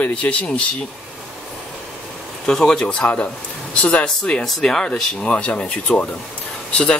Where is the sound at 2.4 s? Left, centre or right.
Centre.